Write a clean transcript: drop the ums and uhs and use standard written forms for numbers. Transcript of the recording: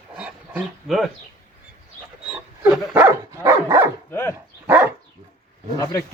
Dur. Dur. Abrek.